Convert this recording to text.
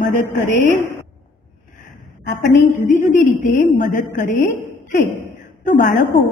મદદ કરે, આપણને જુદી જુદી રીતે મદદ કરે છે. તો બાળકો.